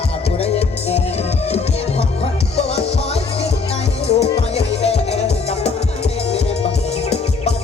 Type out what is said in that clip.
ผู้ใดเห็นแน่แง่ความบ่ว่าคอยขึ้นไงลูกน้อยให้แม่กับแม่แม่บัง